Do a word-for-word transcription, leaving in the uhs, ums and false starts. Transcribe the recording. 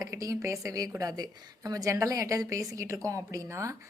யார்கிட்டயும் பேசவே கூடாது. நம்ம ஜென்ரலாக யார்கிட்டயாவது பேசிக்கிட்டு இருக்கோம் அப்படின்னா.